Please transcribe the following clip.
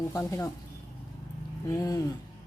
ก่อนพี่น้อง